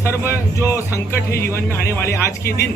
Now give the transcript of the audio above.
सर्व जो संकट है जीवन में आने वाले आज के दिन।